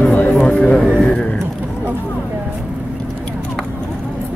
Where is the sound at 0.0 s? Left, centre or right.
Left.